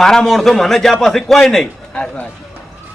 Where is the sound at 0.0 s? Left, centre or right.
Centre.